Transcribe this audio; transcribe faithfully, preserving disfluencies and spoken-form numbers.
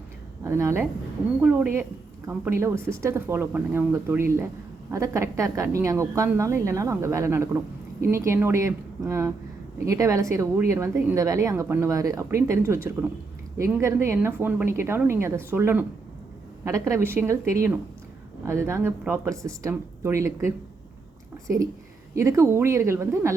அதனால் உங்களுடைய கம்பெனியில் ஒரு சிஸ்டத்தை ஃபாலோ பண்ணுங்கள். உங்கள் தொழிலில் அதை கரெக்டாக இருக்கா, நீங்கள் அங்கே உட்காந்தாலும் இல்லைனாலும் அங்கே வேலை நடக்கணும். இன்றைக்கி என்னுடைய என்கிட்ட வேலை செய்கிற ஊழியர் வந்து இந்த வேலையை அங்கே பண்ணுவார் அப்படின்னு தெரிஞ்சு வச்சுருக்கணும். எங்கேருந்து என்ன ஃபோன் பண்ணி கேட்டாலும் நீங்கள் அதை சொல்லணும், நடக்கிற விஷயங்கள் தெரியணும். அதுதாங்க ப்ராப்பர் சிஸ்டம் தொழிலுக்கு. சரி, இதுக்கு ஊழியர்கள் வந்து நல்ல.